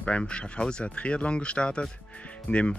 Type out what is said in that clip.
Beim Schaffhauser Triathlon gestartet, in dem